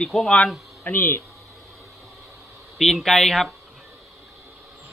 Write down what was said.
ซี่โครงอ่อน อันนี้ ตีนไก่ครับ